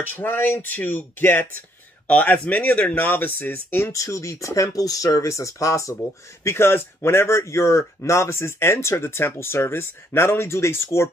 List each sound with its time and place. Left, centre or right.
0.1 s speech: left
3.9 s speech: left
6.4 s speech: left